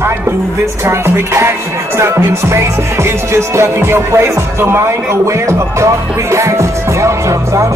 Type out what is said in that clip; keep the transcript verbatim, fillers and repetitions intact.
I do this cosmic action. Stuck in space, it's just stuck in your place. So mind aware of thought reactions. Down terms, I'm.